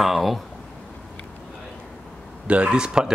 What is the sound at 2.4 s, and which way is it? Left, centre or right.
Speech, right.